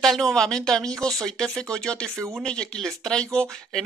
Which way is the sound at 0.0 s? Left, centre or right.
Centre.